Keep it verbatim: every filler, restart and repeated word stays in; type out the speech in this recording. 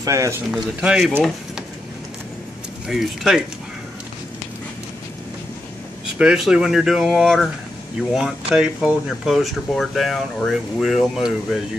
Fastened to the table, I use tape. Especially when you're doing water, you want tape holding your poster board down or it will move as you